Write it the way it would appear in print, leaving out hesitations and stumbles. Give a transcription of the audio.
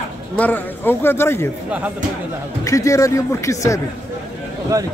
مرة هو ظريف. الله يحفظك الله يحفظك. كي دايرة اليوم الكسابي؟ غالي.